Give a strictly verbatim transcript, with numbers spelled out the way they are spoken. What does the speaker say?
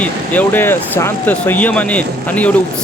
एवढे शांत संयमाने आणि एवढे.